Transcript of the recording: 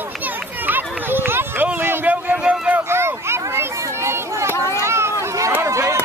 Go, Liam, go, go, go, go, go. Connor, pay.